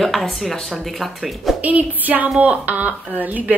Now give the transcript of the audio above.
Adesso vi lascio al decluttering. Iniziamo a liberare.